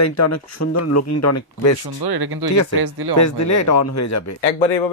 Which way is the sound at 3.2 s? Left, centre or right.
Left.